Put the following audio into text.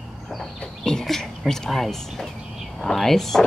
Eden, where's eyes? Eyes?